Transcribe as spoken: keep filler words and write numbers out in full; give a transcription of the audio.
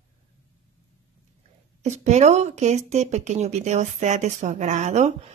Espero que este pequeño video sea de su agrado.